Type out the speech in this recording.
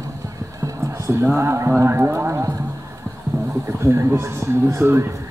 Sinan lane 1. I get the pen you can see.